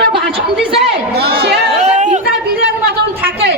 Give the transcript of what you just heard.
ভাষণ দিছে, সে ভিজা বিলের মতন থাকে।